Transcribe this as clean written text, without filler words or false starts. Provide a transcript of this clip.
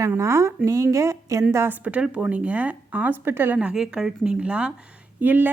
நீங்கள் எந்த ஹாஸ்பிட்டல் போனீங்க, ஹாஸ்பிட்டலில் நகையை கழட்டினீங்களா, இல்லை.